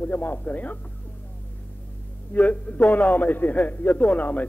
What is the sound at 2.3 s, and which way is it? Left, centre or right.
A man's voice, left.